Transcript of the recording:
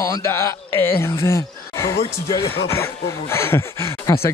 Honda RV. On voit que tu galères un peu pour monter. Ah, ça.